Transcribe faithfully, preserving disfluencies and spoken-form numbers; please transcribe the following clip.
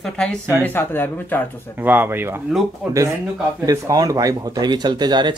अट्ठाईस साढ़े सात हजार रुपए में चार चौसठ। वाह भाई वाह, लुक और ब्रांड न्यू काफी। डिस्काउंट भाई बहुत हैवी चलते जा रहे।